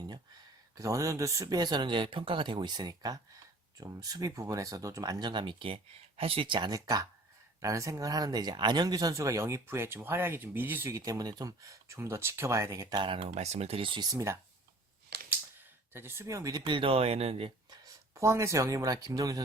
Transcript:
그래서 어느 정도 수비에서는 이제 평가가 되고 있으니까 좀 수비 부분에서도 좀 안정감 있게 할 수 있지 않을까라는 생각을 하는데, 이제 안영규 선수가 영입 후에 좀 활약이 좀 미지수이기 때문에 좀 더 지켜봐야 되겠다라는 말씀을 드릴 수 있습니다. 자, 이제 수비형 미드필더에는 이제 포항에서 영입을 한 김동윤